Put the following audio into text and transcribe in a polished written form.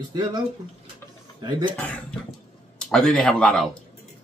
It's still open. They bet. I think they have a lot of.